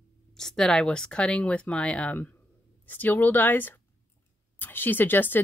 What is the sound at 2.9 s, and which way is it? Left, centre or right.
Speech, left.